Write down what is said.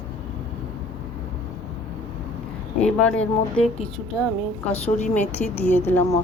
এবার এর মধ্যে কিছুটা আমি কাসুরি মেথি দিয়ে দিলাম।